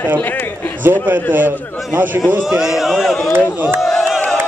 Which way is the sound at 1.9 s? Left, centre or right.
Right.